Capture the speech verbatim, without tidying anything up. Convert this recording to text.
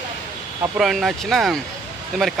அப்புறம் என்னாச்சுன்னா இந்த மாதிரி.